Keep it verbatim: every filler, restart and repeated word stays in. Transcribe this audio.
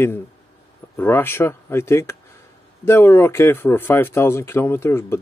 In Russia, I think. They were okay for five thousand kilometers, but